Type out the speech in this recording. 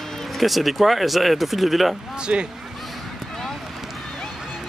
Che sei di qua e tuo figlio di là? Sì.